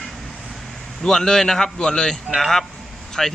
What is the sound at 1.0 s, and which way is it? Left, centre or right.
Speech, centre.